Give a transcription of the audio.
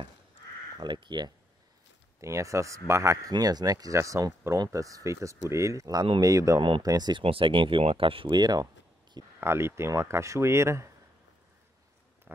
Olha aqui é. Tem essas barraquinhas, né, que já são prontas, feitas por ele. Lá no meio da montanha vocês conseguem ver uma cachoeira, ó. Ali tem uma cachoeira.